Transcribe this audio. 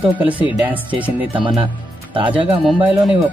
కలిసి డ్యాన్స్ చేసింది తమన్నా. తాజాగా ముంబైలోని ఓ